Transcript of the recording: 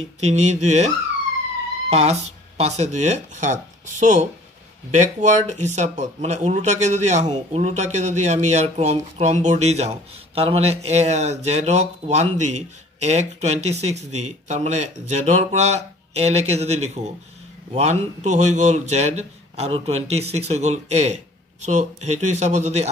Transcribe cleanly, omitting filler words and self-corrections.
3 2 5, 5 2 7। চ' বেকৱাৰ্ড হিচাপত, মানে ওলোটাকৈ যদি আহোঁ, ওলোটাকৈ যদি আমি ইয়াৰ ক্ৰমবোৰ দি যাওঁ, তাৰমানে জেডক 1 দি, এক 26 দি, তাৰমানে জেডৰ পৰা এলৈকে যদি লিখোঁ, 1টো হৈ গ'ল জেড আৰু 26 হৈ গ'ল এ। চ' সেইটো হিচাপত যদি।